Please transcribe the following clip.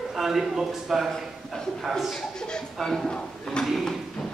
And it looks back at the past and indeed.